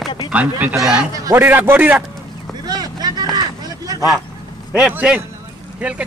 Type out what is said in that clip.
मंच पे चले आए। बॉडी रख, बॉडी रख। हाँ, रेफ चेंज। खेल के।